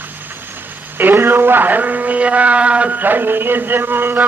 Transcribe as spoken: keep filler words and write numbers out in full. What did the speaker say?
الوهم يا سيد من.